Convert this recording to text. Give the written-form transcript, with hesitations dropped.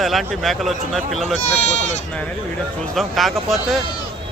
ఎలాంటి మేకలు వచ్చినాయి, పిల్లలు వచ్చినాయి, కోతులు వచ్చినాయి అనేది వీడియో చూద్దాం. కాకపోతే